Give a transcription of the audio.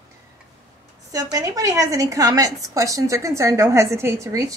So if anybody has any comments, questions, or concern, don't hesitate to reach